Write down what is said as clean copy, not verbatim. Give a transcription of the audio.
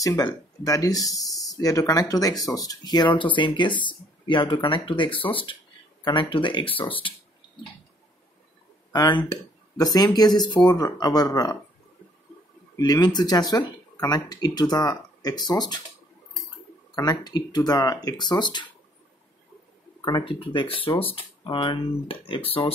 Simple. That is, we have to connect to the exhaust. Here also same case, we have to connect to the exhaust, connect to the exhaust. And the same case is for our limit switch as well. Connect it to the exhaust, connect it to the exhaust, connect it to the exhaust, and exhaust.